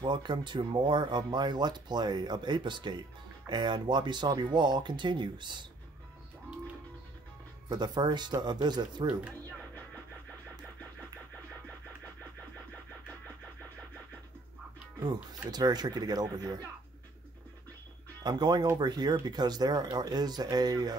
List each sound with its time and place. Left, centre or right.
0.0 s speech: right
7.7 s speech: right
15.5 s speech: right
18.2 s speech: right